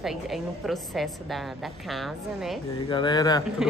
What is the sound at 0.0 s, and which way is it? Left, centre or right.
A woman's voice, centre.